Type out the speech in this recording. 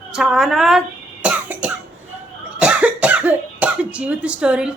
చాలా జీవిత స్టోరీలు.